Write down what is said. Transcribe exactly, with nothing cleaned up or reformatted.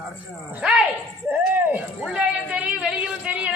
டேய், ஏய். உள்ளேயும் சரி வெளியிலும் சரி.